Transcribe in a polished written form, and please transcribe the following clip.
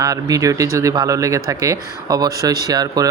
আর ভিডিওটি যদি ভালো লেগে থাকে অবশ্যই শেয়ার করে।